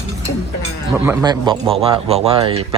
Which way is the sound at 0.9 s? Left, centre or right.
Centre.